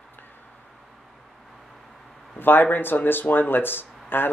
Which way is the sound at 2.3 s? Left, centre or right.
Left.